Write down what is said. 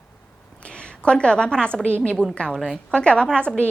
คนเกิดวันพฤหัสบดีมีบุญเก่าเลย คนเกิดวันพฤหัสบดี